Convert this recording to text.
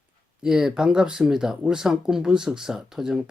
예, 반갑습니다. 울산 꿈분석사 토정.